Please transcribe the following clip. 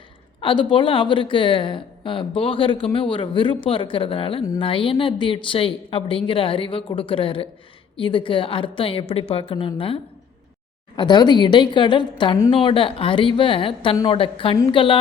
அதுபோல் அவருக்கு போகருக்குமே ஒரு விருப்பம் இருக்கிறதுனால நயன தீட்சை அப்படிங்கிற அறிவை கொடுக்குறாரு. இதுக்கு அர்த்தம் எப்படி பார்க்கணுன்னா, அதாவது இடைக்காடர் தன்னோட அறிவை தன்னோட கண்களால்.